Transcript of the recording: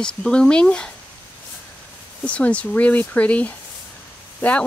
Just blooming. This one's really pretty. That